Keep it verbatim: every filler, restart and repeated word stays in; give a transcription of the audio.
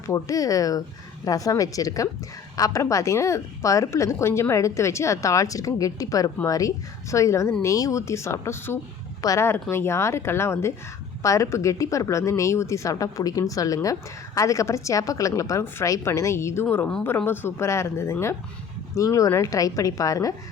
போட்டு ரசம் வச்சுருக்கேன். அப்புறம் பார்த்திங்கன்னா பருப்புலேருந்து கொஞ்சமாக எடுத்து வச்சு அதை தாளிச்சிருக்கேன், கெட்டி பருப்பு மாதிரி. ஸோ இதில் வந்து நெய் ஊற்றி சாப்பிட்டா சூப்பராக இருக்குங்க. யாருக்கெல்லாம் வந்து பருப்பு கெட்டி பருப்பில் வந்து நெய் ஊற்றி சாப்பிட்டா பிடிக்குன்னு சொல்லுங்கள். அதுக்கப்புறம் சேப்பக்கிழங்குல பருப்பு ஃப்ரை பண்ணி தான், இதுவும் ரொம்ப ரொம்ப சூப்பராக இருந்ததுங்க. நீங்களும் ஒரு நாள் ட்ரை பண்ணி பாருங்கள்.